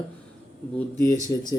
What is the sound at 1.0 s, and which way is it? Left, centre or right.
Speech, centre.